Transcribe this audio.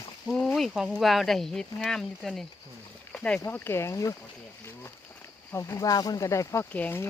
อุ้ยของผู้บ่าวได้เฮ็ดงามอยู่ตัวนี้ ได้พ่อแกงอยู่ ของผู้บ่าวเพิ่นก็ได้พ่อแกงอยู่